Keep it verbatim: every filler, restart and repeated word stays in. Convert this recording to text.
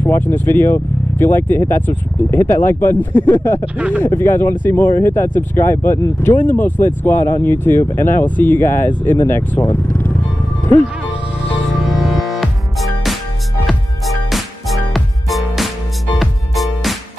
For watching this video. If you liked it, hit that hit that like button. If you guys want to see more, hit that subscribe button. Join the Most Lit Squad on YouTube, and I will see you guys in the next one. Peace.